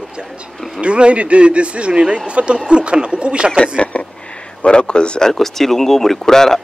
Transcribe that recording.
Byanjye rero nta yindi decision nari gufata no kwirukana kuko wishe akazi. Warakoze, ariko still ubu ngubu muri kurara.